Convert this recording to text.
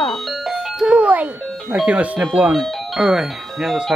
Мой. Какие у нас сегодня планы? Ой, мне надо сходить.